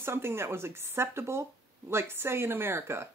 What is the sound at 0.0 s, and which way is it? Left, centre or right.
Speech, right.